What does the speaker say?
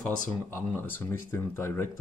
Fassung an, also nicht den Direct.